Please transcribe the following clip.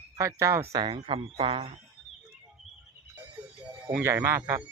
พระเจ้าแสงคำฟ้า องค์ใหญ่มากครับ